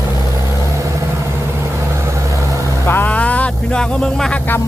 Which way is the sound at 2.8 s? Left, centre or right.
Left.